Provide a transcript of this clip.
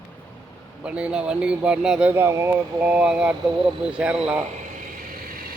பண்ணிங்கன்னா வண்டிக்கு பாடினா அதாவது அவங்கவுங்க போவாங்க, அடுத்த ஊரை போய் சேரலாம்.